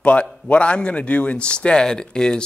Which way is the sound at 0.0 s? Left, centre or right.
Left.